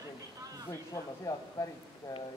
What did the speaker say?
Mis võiks olla sealt pärit.